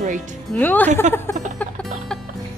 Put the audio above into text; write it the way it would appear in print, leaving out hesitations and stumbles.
Great. No.